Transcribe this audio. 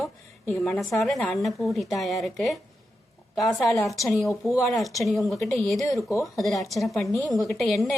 நீங்கள் மனசார இந்த அன்னபூர்ணி தாயாருக்கு காசால் அர்ச்சனையோ பூவால் அர்ச்சனையோ உங்ககிட்ட எது இருக்கோ அதில் அர்ச்சனை பண்ணி உங்ககிட்ட என்ன